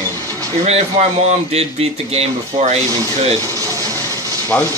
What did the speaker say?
Even if my mom did beat the game before I even could. Why?